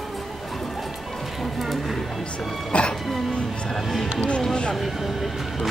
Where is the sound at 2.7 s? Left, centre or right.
Left.